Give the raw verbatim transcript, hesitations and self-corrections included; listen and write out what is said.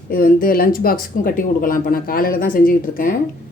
இது வந்து லஞ்ச் பாக்ஸுக்கும் கட்டி கொடுக்கலாம். இப்போ நான் காலையில் தான் செஞ்சுக்கிட்டு இருக்கேன்.